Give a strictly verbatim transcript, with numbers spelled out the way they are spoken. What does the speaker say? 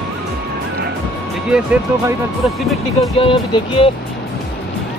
देखिए सेठ तो भाई पूरा सीमेंट निकल गया है अभी देखिए।